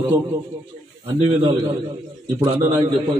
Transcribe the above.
అన్ని విధాలుగా ఇప్పుడు అన్న నాకు చెప్పాలి.